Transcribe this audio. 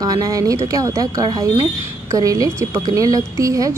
पकाना है, नहीं तो क्या होता है कढ़ाई में करेले चिपकने लगती है।